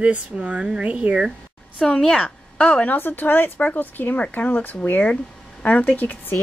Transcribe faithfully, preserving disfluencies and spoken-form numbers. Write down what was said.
This one right here. So, um, yeah. Oh, and also Twilight Sparkle's cutie mark kind of looks weird. I don't think you can see